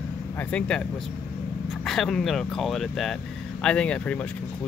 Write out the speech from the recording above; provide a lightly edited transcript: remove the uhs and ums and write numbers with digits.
I think that was, I'm going to call it at that. I think that pretty much concludes.